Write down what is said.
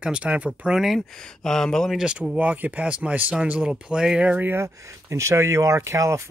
Comes time for pruning. But let me just walk you past my son's little play area and show you our